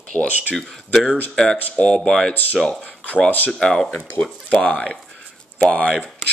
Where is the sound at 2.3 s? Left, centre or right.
Left.